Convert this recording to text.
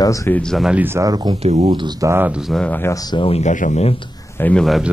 As redes, analisar o conteúdo, os dados, né, a reação, o engajamento, a MLabs.